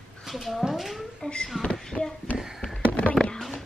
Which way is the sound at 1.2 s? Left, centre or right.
Left.